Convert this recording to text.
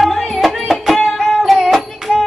นุ้ยนุ้ยแก้ว แหลมนี่แก้